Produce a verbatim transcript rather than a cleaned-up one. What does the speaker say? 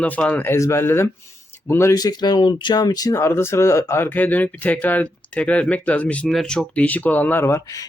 Falan ezberledim. Bunları yüksek ihtimalle unutacağım için arada sırada arkaya dönük bir tekrar tekrar etmek lazım. İsimleri çok değişik olanlar var.